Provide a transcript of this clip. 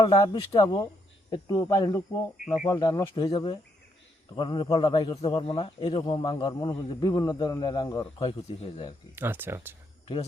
ফলটা বৃষ্টি হবো, একটু পানি ঢুকবো না, ফলটা নষ্ট হয়ে যাবে, কারণ ফলটা বাই করতে পারবো না। এরকম আঙ্গর মনে করেন যে বিভিন্ন ধরনের আঙ্গর ক্ষয়ক্ষতি হয়ে যায় আর কি। আচ্ছা আচ্ছা। ঠিক আছে।